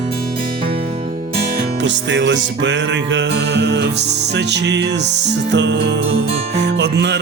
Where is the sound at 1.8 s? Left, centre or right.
Right.